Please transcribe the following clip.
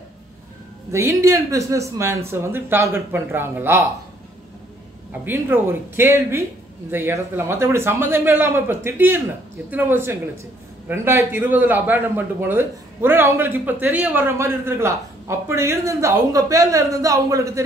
இந்த Indian business மேன்ஸை வந்து target பண்ணுறாங்களா அப்படின்ற ஒரு கேள்வி இந்த இடத்துல. மற்றபடி சம்மந்தமே இல்லாமல் இப்போ திடீர்னு எத்தனை வருஷம் கழிச்சு 2020 அபேண்டன் பண்ணிட்டு போனது ஒரு அவங்களுக்கு இப்போ தெரிய வர்ற மாதிரி இருந்திருக்கலாம். அப்படி இருந்திருந்து அவங்க பேரில் இருந்திருந்து அவங்களுக்கு.